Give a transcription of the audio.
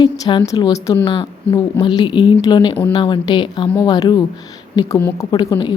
ఛాన్సులు వస్తున్నా నువ్వు మళ్ళీ ఈ ఇంట్లోనే ఉన్నావంటే అమ్మవారు నీకు ముక్కు పుడకను.